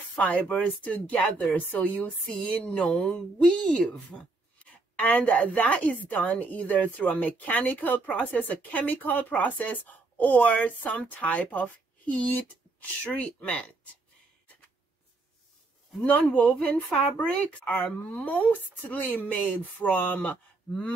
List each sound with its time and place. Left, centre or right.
0.2 s speech: left; by 4.3 s centre
4.9 s a woman's voice: left
16.1 s a woman's voice: left